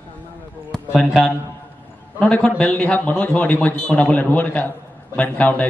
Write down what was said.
ᱢᱮᱱᱠᱷᱟᱱ ᱱᱚᱰᱮ ᱠᱷᱚᱱ ᱵᱮᱞᱰᱤᱦᱟ ᱢᱚᱱᱳᱡᱽ ᱦᱚᱸ ᱟᱹᱰᱤ ᱢᱚᱡᱽ ᱚᱱᱟ ᱵᱚᱞᱮ ᱨᱩᱣᱟᱹᱲ ᱠᱟᱜ, ᱢᱮᱱᱠᱷᱟᱱ ᱚᱸᱰᱮ।